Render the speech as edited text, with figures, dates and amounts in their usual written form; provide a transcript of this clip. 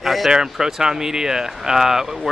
Out there in Proton Media.